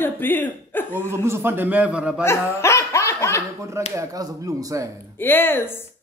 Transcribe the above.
Der Beer. Uzobiza uVan der Merwe laphana eze nekontrakt yakhe azokulungisela. Yes.